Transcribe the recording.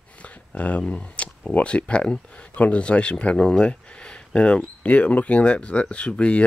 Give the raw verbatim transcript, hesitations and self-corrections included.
um, what's it pattern, condensation pattern on there. Um, yeah, I'm looking at that. That should be.